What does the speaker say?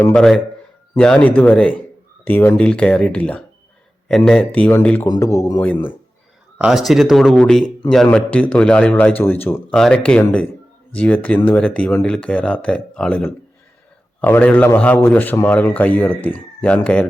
മെമ്പറെ, ഞാൻ ഇതുവരെ തീവണ്ടിയിൽ കയറിയിട്ടില്ല, എന്നെ തീവണ്ടിയിൽ കൊണ്ടുപോകുമോ എന്ന്. ആശ്ചര്യത്തോടുകൂടി ഞാൻ മറ്റ് തൊഴിലാളികളോടായി ചോദിച്ചു, ആരൊക്കെയുണ്ട് ജീവിതത്തിൽ ഇന്ന് വരെ തീവണ്ടിയിൽ കയറാത്ത ആളുകൾ? അവിടെയുള്ള മഹാഭൂരിപക്ഷം ആളുകൾ കൈയുയർത്തി, ഞാൻ.